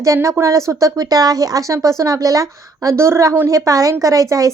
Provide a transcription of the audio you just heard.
ज्यांना कुणाला सुतक विटाळ आहे अशांपासून आपल्याला दूर राहून हे पारायण करायचं आहे.